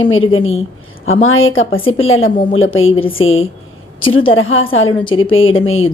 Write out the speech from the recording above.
మెరుగని అమాయక పసిపిల్లల మోములపై విరిసే చిరుదరహాసాలను చెరిపేయడమే.